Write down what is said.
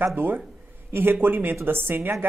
Indicador e recolhimento da CNH.